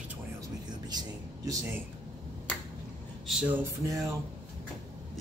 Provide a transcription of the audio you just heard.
Tornadoes we could be seeing. Just saying. So for now,